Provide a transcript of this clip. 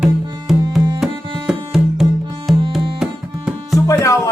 Subayawan.